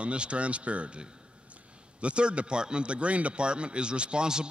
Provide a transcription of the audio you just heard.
On this transparency. The third department, the Grain Department, is responsible.